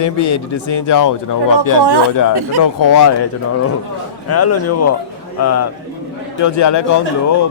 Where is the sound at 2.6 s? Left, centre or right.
Left.